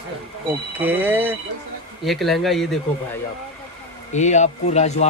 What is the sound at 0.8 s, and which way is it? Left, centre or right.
A man's voice, centre.